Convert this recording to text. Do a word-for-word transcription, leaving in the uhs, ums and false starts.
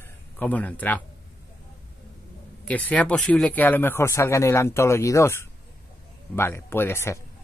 ¿Cómo no ha entrado? Que sea posible que a lo mejor salga en el Anthology dos. Vale, puede ser.